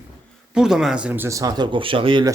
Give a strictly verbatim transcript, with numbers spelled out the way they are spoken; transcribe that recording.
Burada mənzilimizin sanitar qovşağı yerləşir.